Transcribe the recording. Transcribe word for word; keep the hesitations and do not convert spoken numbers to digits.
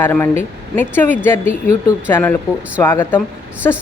అండి. నిత్య విద్యార్థి యూట్యూబ్ ఛానల్కు స్వాగతం.